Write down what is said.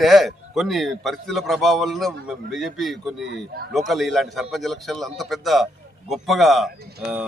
కొన్ని పరిస్థితుల ప్రభావం వలన బీజేపీ కొన్ని లోకల్ ఇలాంటి సర్పంచ్ ఎలక్షన్లు అంత పెద్ద గొప్పగా.